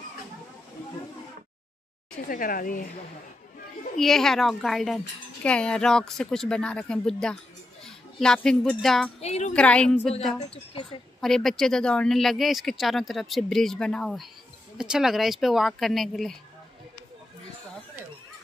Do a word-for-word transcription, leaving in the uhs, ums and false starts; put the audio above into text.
अच्छे से करा दी है। ये है रॉक गार्डन। क्या है, रॉक से कुछ बना रखे हैं, Buddha, laughing Buddha, crying Buddha. और ये बच्चे तो दौड़ने लगे। इसके चारों तरफ से ब्रिज बना हुआ है, अच्छा लग रहा है इस पे वॉक करने के लिए।